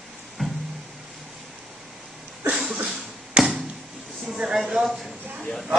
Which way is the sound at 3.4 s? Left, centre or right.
Centre.